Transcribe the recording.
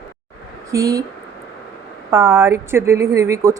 ही बारीक चिरलेली हिरवी कोथिंबीर.